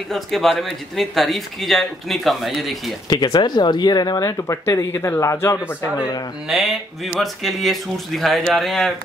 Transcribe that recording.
Articles के बारे में जितनी तारीफ की जाए उतनी कम है। ये देखिए। ठीक है सर, और ये रहने वाले हैं दुपट्टे, देखिए कितने लाजवाब दुपट्टे मिल रहे हैं। नए व्यूवर्स के लिए सूट्स दिखाए जा रहे हैं।